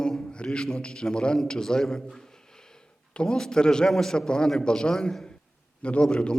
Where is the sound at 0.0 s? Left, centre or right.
Centre.